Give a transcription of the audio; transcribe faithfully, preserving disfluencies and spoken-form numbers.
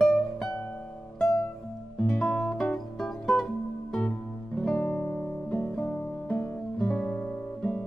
(no speech)